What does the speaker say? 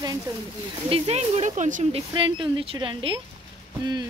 Different ఉంది design కూడా కొంచెం డిఫరెంట్ ఉంది చూడండి.